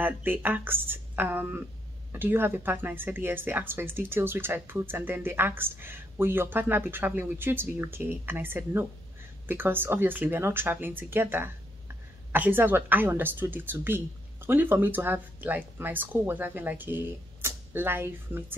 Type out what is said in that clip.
They asked, do you have a partner? I said yes. They asked for his details, which I put, and then they asked, will your partner be traveling with you to the UK? And I said no, because obviously we are not traveling together. At least that's what I understood it to be. Only for me to have, like, my school was having like a live meeting.